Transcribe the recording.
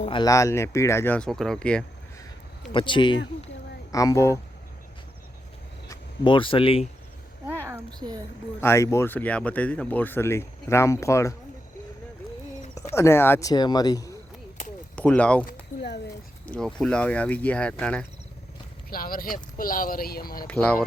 આ લાલ ને પીળા જો છોકરાઓ કે. પછી આંબો, બોરસલી. આ ઈ બોરસલી, આ બતાવી હતી ને બોરસલી, રામફળ. અને આ છે અમારી ફુલાવ. જો ફુલાવ આવી ગયા છે ટાણે. ફ્લાવર હે, ફ્લાવર અમારે. ફ્લાવર.